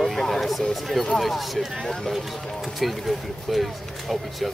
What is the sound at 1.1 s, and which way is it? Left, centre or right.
Speech, centre.